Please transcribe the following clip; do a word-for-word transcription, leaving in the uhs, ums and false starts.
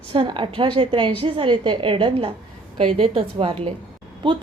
सन अठराशे त्र्याऐंशी साली ते एडनला कैदेतच वारले. पु.